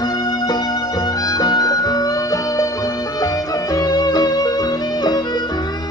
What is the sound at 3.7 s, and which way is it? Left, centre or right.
Music, left.